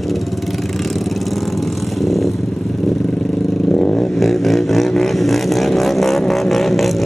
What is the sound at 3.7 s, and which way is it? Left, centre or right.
Vehicle, centre.